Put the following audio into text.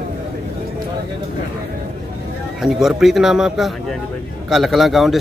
हाँ जी, गुरप्रीत नाम है आपका? हाँ जी, हाँ जी भाई। घल्ल कलां गांव।